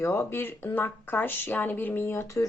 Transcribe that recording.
Bir nakkaş, yani bir minyatür.